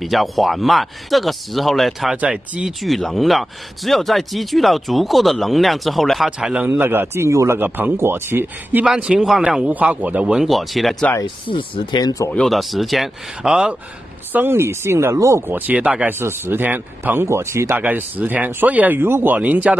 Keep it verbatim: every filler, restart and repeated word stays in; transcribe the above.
比较缓慢。这个时候呢，它在积聚能量，只有在积聚到足够的能量之后呢，它才能那个进入那个膨果期。一般情况呢，无花果的稳果期呢，在四十天左右的时间，而生理性的落果期大概是十天，膨果期大概是十天。所以，如果您家的